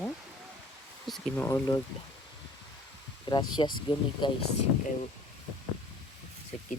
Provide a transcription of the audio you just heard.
Sus, Ginoo Lord. Gracias gani, guys. Kay sa.